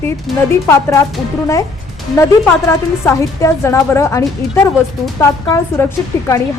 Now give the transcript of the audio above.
नदी पात्रात उतरू नये. नदी पात्रातील साहित्य, जनावरं आणि इतर वस्तू तात्काळ सुरक्षित ठिकाणी.